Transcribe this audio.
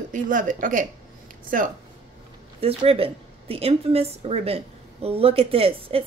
Love it. Okay, so this ribbon, the infamous ribbon. Look at this. It